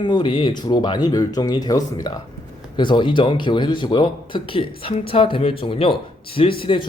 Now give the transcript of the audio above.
생물이 주로 많이 멸종이 되었습니다. 그래서 이 점 기억을 해주시고요. 특히 3차 대멸종은요, 지질시대.